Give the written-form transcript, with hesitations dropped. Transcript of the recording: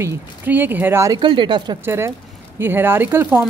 Tree एक hierarchical data structure है। ये हायरार्किकल फॉर्म।